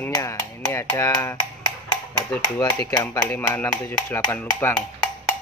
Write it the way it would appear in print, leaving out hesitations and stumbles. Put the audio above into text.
Ini ada 1, 2, 3, 4, 5, 6, 7, 8 lubang.